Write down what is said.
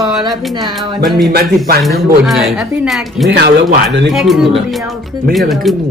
อแล้วพี่นาเอาอัน มันมีมัตติปันข้างบนไง แล้วพี่นากิน ไม่เอาแล้วหวานอันนี้ แค่ ขึ้นหมดแล้ว ครึ่งเดียวครึ่ง ไม่ใช่มันขึ้น